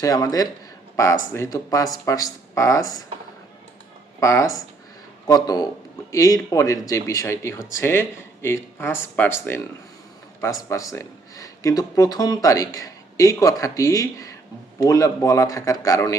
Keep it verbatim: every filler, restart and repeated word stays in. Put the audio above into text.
আমাদের পাঁচ, যেহেতু পাঁচ পাঁচ পাঁচ পাঁচ কত, এর পরের যে বিষয়টি হচ্ছে এই পাঁচ পার্সেন্ট, পাঁচ পার্সেন্ট। কিন্তু প্রথম তারিখ এই কথাটি বলা বলা থাকার কারণে।